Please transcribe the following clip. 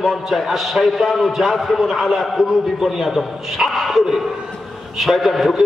মন চায়। আর শাইতানু জাসিমুন আলা কুলুবি বনি আদম, সাত করে শয়তান ঢুকে।